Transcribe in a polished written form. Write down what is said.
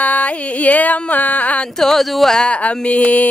Iyo ammaantoodu waa amiin.